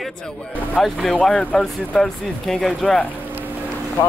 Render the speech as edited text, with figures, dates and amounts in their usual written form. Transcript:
I used to live right here 3636 King A Drive.